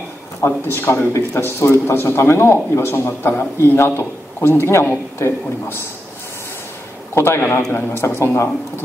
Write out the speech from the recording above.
あってしかるべきだし、そういう子たちのための居場所になったらいいなと個人的には思っております。答えが長くなりましたが、そんなこと。